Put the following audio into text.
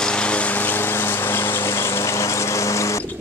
(no speech)